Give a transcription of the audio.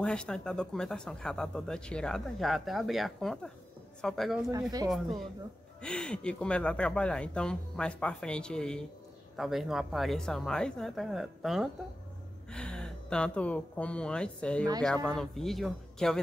O restante da documentação, que já tá toda tirada, já até abri a conta, só pegar os uniformes e começar a trabalhar. Então, mais pra frente aí, talvez não apareça mais, né? Tanto como antes, aí eu gravando vídeo. Kelvin.